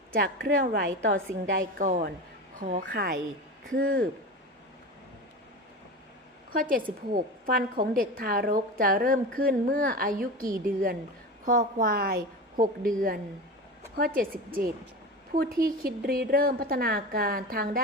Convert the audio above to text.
จะเคลื่อนไหวต่อสิ่งใดก่อน ขอไข่ คืบ ข้อ 76 ฟันของเด็กทารกจะเริ่มขึ้นเมื่ออายุกี่เดือน คอควาย 6 เดือน ข้อ 77 ผู้ที่คิดริเริ่มพัฒนาการทางด้าน